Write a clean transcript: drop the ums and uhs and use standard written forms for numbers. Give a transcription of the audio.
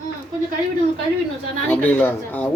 கொஞ்சம் கழுவிடணும் சார். நானே அப்படிங்களா?